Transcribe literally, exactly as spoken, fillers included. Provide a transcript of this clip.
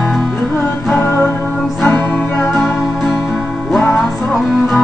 หรือเธอลืมสัญญา ว่าสองเรา